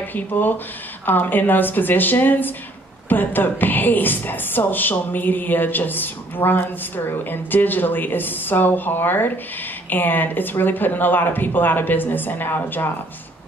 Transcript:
People in those positions, but the pace that social media just runs through and digitally is so hard, and it's really putting a lot of people out of business and out of jobs.